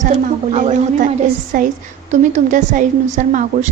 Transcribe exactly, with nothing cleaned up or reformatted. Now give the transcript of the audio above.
मागवलेला होता S size. तुम्ही तुमच्या साईजनुसार मागवू.